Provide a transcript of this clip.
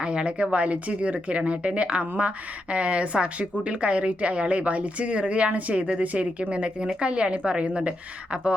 അയാളൊക്കെ വലിച്ചു കീറി. കിരണേട്ടന്റെ അമ്മ സാക്ഷിക്കൂട്ടിൽ കയറിയിട്ട് അയാളെ വലിച്ചു കീറുകയാണ് ചെയ്തത് ശരിക്കും എന്നൊക്കെ ഇങ്ങനെ കല്യാണി പറയുന്നുണ്ട്. അപ്പോൾ